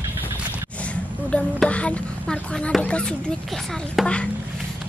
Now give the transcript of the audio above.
Mudah-mudahan Markona dikasih duit kayak Saripah.